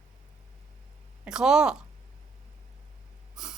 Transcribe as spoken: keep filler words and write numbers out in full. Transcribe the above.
ไอโค